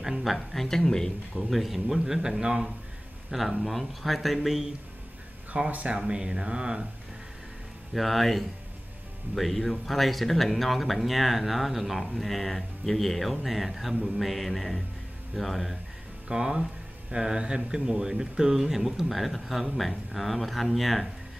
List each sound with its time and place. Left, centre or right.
0.0 s speech: centre
1.5 s speech: centre
3.3 s speech: centre
5.7 s speech: right
5.9 s speech: right
7.9 s speech: centre
16.3 s speech: centre